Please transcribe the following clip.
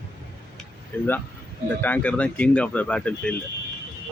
இதுதான் இந்த டேங்கர் தான் king of the battle field.